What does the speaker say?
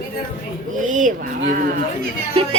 এ বাবা।